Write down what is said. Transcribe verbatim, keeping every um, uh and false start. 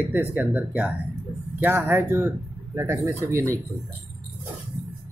देखते हैं इसके अंदर क्या है, क्या है जो लटकने से भी ये नहीं खुलता।